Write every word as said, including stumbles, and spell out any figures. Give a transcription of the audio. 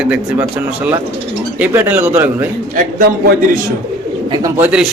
দেখতে পাচ্ছেন মাশাআল্লাহ। এই প্যাটার্ন কত রাখবেন ভাই? একদম পঁয়ত্রিশশো। একদম পঁয়ত্রিশ।